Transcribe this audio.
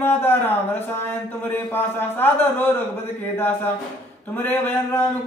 माता राम रसायन तुमरे पासा, सादर रो रघुपति के दासा। तुमरे भजन राम।